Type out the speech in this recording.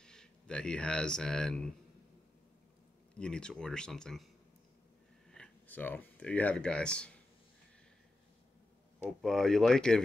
that he has and you need to order something. So there you have it, guys. Hope you like it.